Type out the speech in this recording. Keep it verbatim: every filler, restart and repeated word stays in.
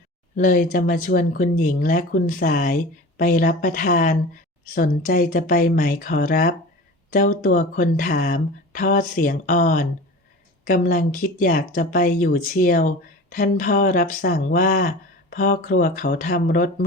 เลยจะมาชวนคุณหญิงและคุณสายไปรับประทาน สนใจจะไปไหมขอรับ เจ้าตัวคนถามทอดเสียงอ่อน กำลังคิดอยากจะไปอยู่เชียว ท่านพ่อรับสั่งว่าพ่อครัวเขาทำรส